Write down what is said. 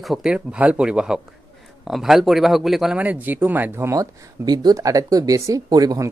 শক্তিৰ ভাল পৰিবাহক। ভাল পৰিবাহক বুলি ক'লে মানে যিটো মাধ্যমত বিদ্যুৎ আটাইতকৈ বেছি পৰিবহণ।